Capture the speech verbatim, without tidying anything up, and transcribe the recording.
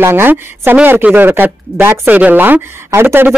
செமையா இருக்கு இதோட cut back side எல்லாம். அடுத்தடுத்து.